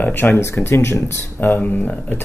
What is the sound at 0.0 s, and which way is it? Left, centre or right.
Speech, left.